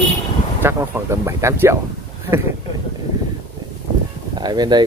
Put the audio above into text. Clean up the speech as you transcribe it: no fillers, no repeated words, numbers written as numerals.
Chắc nó khoảng tầm 7-8 triệu. Đấy, bên đây.